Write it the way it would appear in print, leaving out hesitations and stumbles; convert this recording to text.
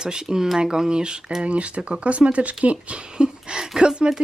Coś innego niż tylko kosmetyczki. Kosmetyki.